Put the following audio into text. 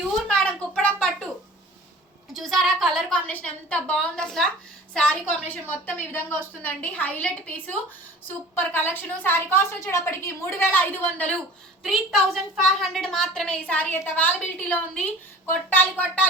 Pure madam Kuppadam పట్టు. చూసారా colour combination ఎంత బాగుంది అసలు. శారీ కాంబినేషన్ మొత్తం ఈ విధంగా వస్తుందండి. Highlight piece, super collection. Sari cost వచ్చేటప్పటికి 3500, 3500 మాత్రమే. ఈ శారీ అయితే అవైలబిలిటీలో ఉంది. కొట్టాలి కొట్టాలి.